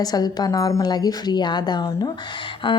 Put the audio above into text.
ಸ್ವಲ್ಪ ನಾರ್ಮಲಾಗಿ ಫ್ರೀ ಆದ ಅವನು.